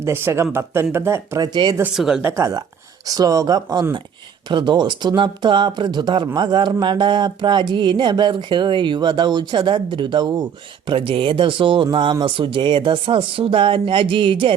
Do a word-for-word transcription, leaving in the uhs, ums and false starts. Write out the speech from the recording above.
ദശകം പത്തൊൻപത്, പ്രചേതസ്സുകളുടെ കഥ. ശ്ലോകം ഒന്ന്. ഭൃതോസ്തു നപ്ത പൃഥുധർമ്മകർമ്മണ പ്രാചീന ബർഹ യുവതൗ ചതദ്രുതൗ പ്രചേതസോ നാമ സുചേതസസുതാൻ അജീജ.